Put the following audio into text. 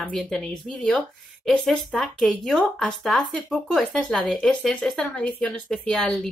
También tenéis vídeo. Es esta que yo hasta hace poco, esta es la de Essence, esta era una edición especial.